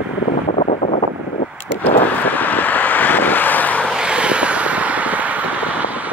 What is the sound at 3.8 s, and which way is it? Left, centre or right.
Vehicle, right.